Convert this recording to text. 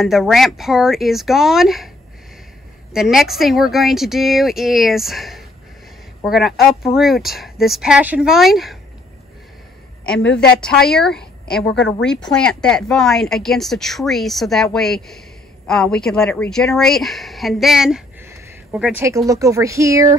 And the ramp part is gone. The next thing we're going to do is we're going to uproot this passionvine and move that tire, and we're going to replant that vine against a tree so that way we can let it regenerate. And then we're going to take a look over here.